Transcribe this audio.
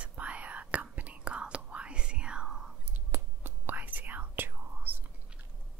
By a company called YCL Jewels.